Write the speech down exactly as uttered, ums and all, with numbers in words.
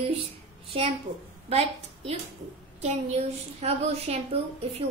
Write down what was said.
Use shampoo, but you can use herbal shampoo if you